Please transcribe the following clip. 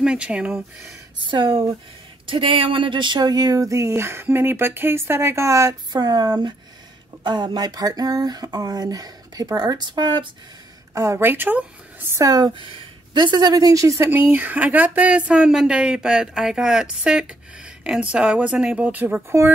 My channel. So today I wanted to show you the mini bookcase that I got from my partner on Paper Art Swaps, Rachel. So this is everything she sent me. I got this on Monday, but I got sick and so I wasn't able to record.